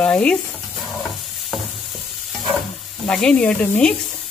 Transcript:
Rice. And again you have to mix.